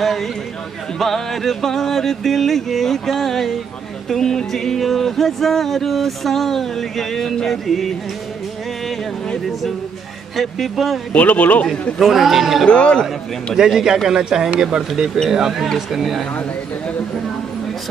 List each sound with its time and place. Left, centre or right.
0.0 s speech: centre
0.9 s music: centre
10.3 s speech: centre
11.1 s speech: left
12.0 s speech: centre
12.6 s speech: left
13.6 s speech: centre
16.0 s speech: centre